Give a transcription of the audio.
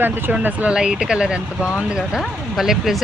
అంత చూడండి, అసలు లైట్ కలర్ ఎంత బాగుంది కదా, భలే.